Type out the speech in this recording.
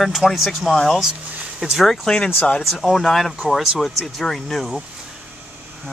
126 miles. It's very clean inside. It's an 09, of course, so it's very new.